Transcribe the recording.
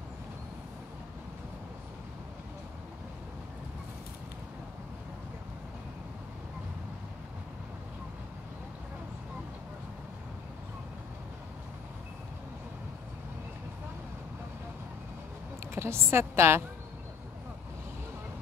Красота.